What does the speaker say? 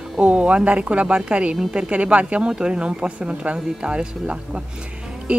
O andare con la barca a remi, perché le barche a motore non possono transitare sull'acqua.